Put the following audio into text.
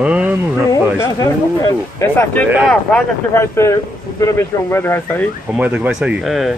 Anos, rapaz, tudo. Essa aqui tá a vaga que vai ter futuramente uma moeda vai sair. A moeda que vai sair? É.